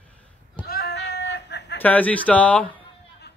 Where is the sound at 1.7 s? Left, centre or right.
Centre.